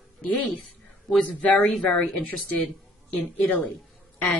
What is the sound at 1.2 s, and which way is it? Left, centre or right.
Speech, left.